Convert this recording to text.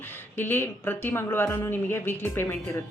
ಇಲ್ಲಿ ಪ್ರತಿ ಮಂಗಳವಾರನೂ ನಿಮಗೆ ವೀಕ್ಲಿ ಪೇಮೆಂಟ್ ಇರುತ್ತೆ.